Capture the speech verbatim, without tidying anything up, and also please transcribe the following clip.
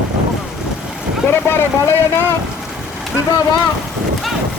Sirapparai மலையனா சிவாவா?